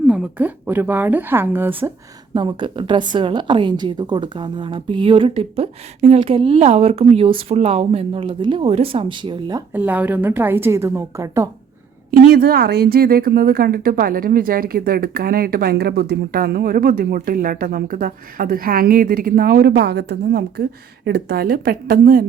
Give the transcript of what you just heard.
നമുക്ക് ഒരുപാട് ഹാങ്ങേഴ്സ് നമുക്ക് ഡ്രസ്സുകൾ അറേഞ്ച് ചെയ്ത് കൊടുക്കാവുന്നതാണ്. അപ്പോൾ ഈ ഒരു ടിപ്പ് നിങ്ങൾക്ക് എല്ലാവർക്കും യൂസ്ഫുൾ ആവും എന്നുള്ളതിൽ ഒരു സംശയമില്ല. എല്ലാവരും ഒന്ന് ട്രൈ ചെയ്ത് നോക്കുക കേട്ടോ. ഇനി ഇത് അറേഞ്ച് ചെയ്തേക്കുന്നത് കണ്ടിട്ട് പലരും വിചാരിക്കും ഇത് എടുക്കാനായിട്ട് ഭയങ്കര ബുദ്ധിമുട്ടാണെന്ന്. ഒരു ബുദ്ധിമുട്ടില്ല കേട്ടോ. നമുക്കിത് അത് ഹാങ് ചെയ്തിരിക്കുന്ന ആ ഒരു ഭാഗത്തുനിന്ന് നമുക്ക് എടുത്താൽ പെട്ടെന്ന് തന്നെ.